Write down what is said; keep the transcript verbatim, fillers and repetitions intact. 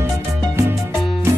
(no speech)